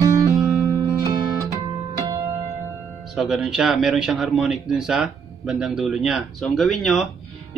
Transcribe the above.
So, ganun siya. Meron siyang harmonic dun sa bandang dulo niya. So, ang gawin nyo,